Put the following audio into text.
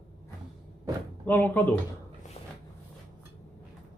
La loca dopo.